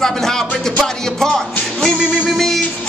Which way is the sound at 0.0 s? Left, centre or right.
Centre.